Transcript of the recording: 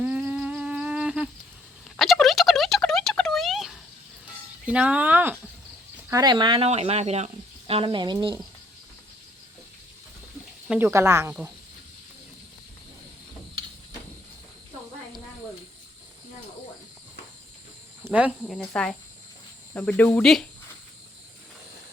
อะจุกกระดุยจุกกระดุยจุกกระดุยจุกกระดุย พี่น้อง หาได้มาหน่อยมาพี่น้อง เอาน้ำแม่มินนี่ มันอยู่กะลางพู ส่งไปให้นางเบิ่ง นางว่าอ้วน เบิ่งอยู่ในไซ เราไปดูดิ